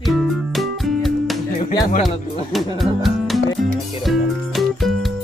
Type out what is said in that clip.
ક્યાં હતું?